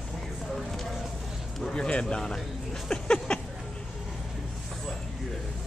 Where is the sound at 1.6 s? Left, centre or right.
Centre.